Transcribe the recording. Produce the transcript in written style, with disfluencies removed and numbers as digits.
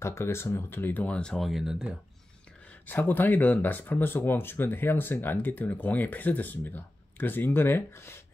각각의 섬의 호텔로 이동하는 상황이었는데요. 사고 당일은 라스팔마스 공항 주변 해양성 안개 때문에 공항이 폐쇄됐습니다. 그래서 인근에